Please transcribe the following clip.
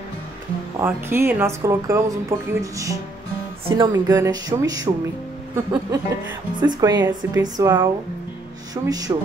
Ó, aqui nós colocamos um pouquinho de, se não me engano, é chumi-chumi. Vocês conhecem, pessoal? Chumi-chumi.